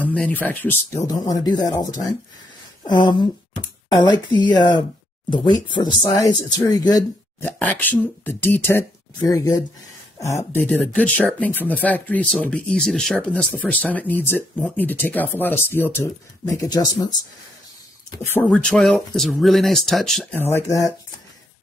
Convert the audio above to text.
Manufacturers still don't want to do that all the time. I like the weight for the size. It's very good. The action, the detent, very good. They did a good sharpening from the factory, so it'll be easy to sharpen this the first time it needs it. Won't need to take off a lot of steel to make adjustments. The forward choil is a really nice touch, and I like that.